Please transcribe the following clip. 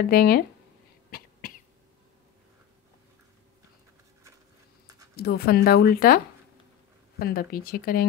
देंगे, दो फंदा उल्टा, फंदा पीछे करेंगे।